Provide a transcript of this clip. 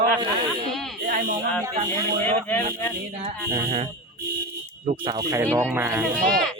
ไอ้มองว่ามีการขโมยรถนะครับนี้นะ นะฮะ ลูกสาวใครร้องมา